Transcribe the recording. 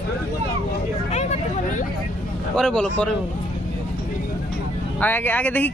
পরে বলো, পরে বলো। আগে আগে দেখি।